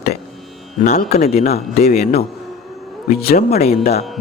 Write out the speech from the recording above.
ನಾಲ್ಕನೇ ದಿನ ದೇವಿಯನ್ನು ವಿಜೃಂಭಣೆಯಿಂದ.